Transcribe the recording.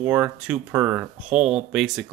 4, 2 per hole basically.